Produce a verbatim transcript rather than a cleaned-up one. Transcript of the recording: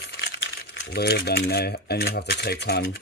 lid, then they, and you have to take time.